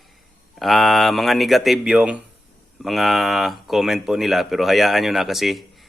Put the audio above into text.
Mga negative yung mga comment po nila, pero hayaan nyo na kasi.